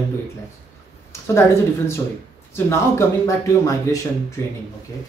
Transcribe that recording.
To 8 lakhs. So that is a different story. So now coming back to your migration training, okay.